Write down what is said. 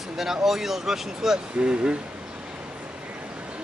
And then I owe you those Russian sweats. Mm-hmm.